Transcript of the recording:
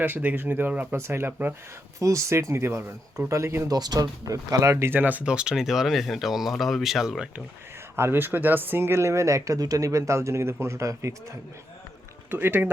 এসে দেখে শুনে নিতে পারবেন। আপনার চাইলে আপনার ফুল সেট নিতে পারবেন। টোটালি কিন্তু 10টার কালার ডিজাইন আছে, 10টা নিতে পারেন। এখানে এটা অন্যটা হবে বিশাল বড় একটা। আর বিশেষ করে যারা সিঙ্গেল নেবেন, একটা দুইটা নেবেন, তাদের জন্য কিন্তু 1500 টাকা ফিক্স থাকবে। তো এটা কিন্তু।